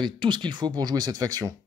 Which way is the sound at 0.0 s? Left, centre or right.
Right.